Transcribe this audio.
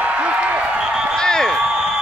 Man.